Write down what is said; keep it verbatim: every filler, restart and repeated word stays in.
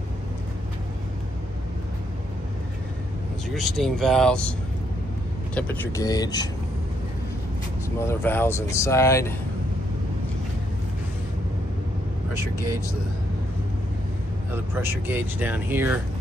Those are your steam valves, temperature gauge, some other valves inside, pressure gauge, the other pressure gauge down here.